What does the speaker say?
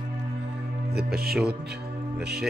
זה פשוט לשבת.